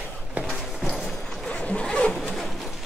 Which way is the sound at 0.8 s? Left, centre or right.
Centre.